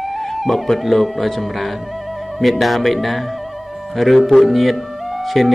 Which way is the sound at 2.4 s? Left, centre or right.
Centre.